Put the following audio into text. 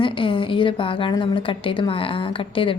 ഈ ഒരു ഭാഗമാണ് നമ്മൾ കട്ട് ചെയ്തെടുത്തത്.